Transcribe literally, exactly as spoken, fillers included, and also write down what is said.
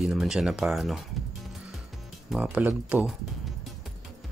Hindi naman siya na paano. Mapalag po.